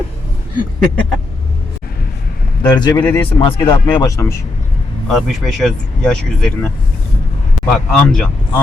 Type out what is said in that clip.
Darıca Belediyesi maske dağıtmaya başlamış. 65 yaş üzerine. Bak amca.